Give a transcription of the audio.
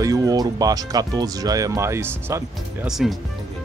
E o ouro baixo 14 já é mais, sabe? É assim.